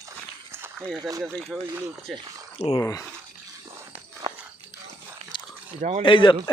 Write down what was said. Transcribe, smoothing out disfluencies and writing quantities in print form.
এই হেতাল গাছ এই সব এগুলো উঠছে। এই যে।